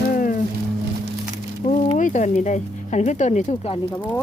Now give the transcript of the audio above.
อ อุ้ยต้นนี้ได้คันคือต้นนี้ทุกอันนี้ก็โอ้